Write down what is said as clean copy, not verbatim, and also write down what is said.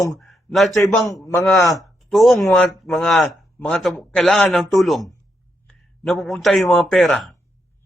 Na sa ibang mga totoong mga kailangan ng tulong, napupunta yung mga pera.